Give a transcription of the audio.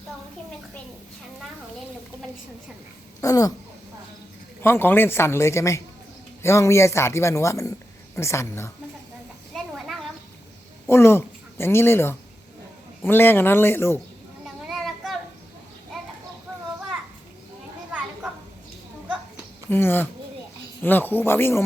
ตรงที่มันเป็นชั้นล่างของเล่นหนูก็มันสั่นๆอะ เออเหรอ ห้องของเล่นสั่นเลยใช่ไหม ในห้องวิทยาศาสตร์ที่ว่าหนูว่ามันสั่นเนาะ มันสั่นๆเล่นหัวนั่งแล้ว โอ้เหรออย่างนี้เลยเหรอ มันแรงขนาดนั้นเลยลูก ดังนั้นแล้วก็ แล้วก็บอกว่า ไม่บาแล้วก็ หนูก็ เหรอ นี่แหละ เหรอครูบาวิ่งลง